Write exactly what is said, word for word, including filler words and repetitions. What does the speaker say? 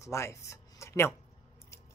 Life. Now,